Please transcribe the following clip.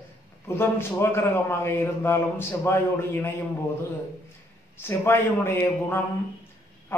புதன் சுபகிரகமாக இருந்தாலும் செவ்வாயோடு இணையும் போது செவ்வாயினுடைய குணம்.